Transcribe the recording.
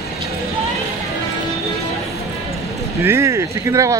ఇది సికింద్రాబాద్.